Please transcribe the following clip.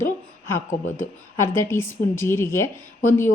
ಹಾಕ್ಕೋಬೋದು. ಅರ್ಧ tea spoon ಜೀರಿಗೆ, ಒಂದು.